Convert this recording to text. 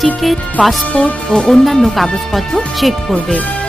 Ticket, passport ও অন্যান্য কাগজপত্র check করবে।